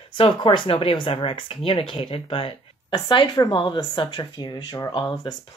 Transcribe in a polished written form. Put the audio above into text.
So, of course, nobody was ever excommunicated, but aside from all of the subterfuge or all of this